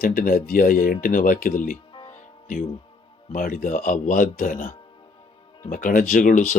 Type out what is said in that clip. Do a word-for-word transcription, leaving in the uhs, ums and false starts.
ಎಂಟನೇ ಅಧ್ಯಾಯ ಎಂಟನೇ ವಾಕ್ಯದಲ್ಲಿ ನೀವು ಮಾಡಿದ ಆ ವಾಗ್ದಾನ, ನಿಮ್ಮ ಕಣಜಗಳು.